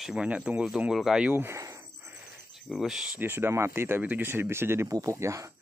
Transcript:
Masih banyak tunggul-tunggul kayu. Sekaligus dia sudah mati, tapi itu juga bisa jadi pupuk ya.